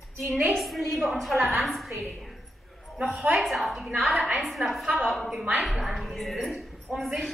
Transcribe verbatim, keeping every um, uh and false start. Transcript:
Die Nächstenliebe und Toleranz predigen, noch heute auf die Gnade einzelner Pfarrer und Gemeinden angewiesen sind, um sich